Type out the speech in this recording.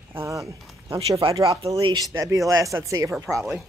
I'm sure if I dropped the leash, that'd be the last I'd see of her probably.